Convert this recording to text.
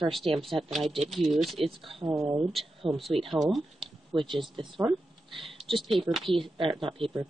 First stamp set that I did use is called Home Sweet Home, which is this one. Just paper piece, or not paper,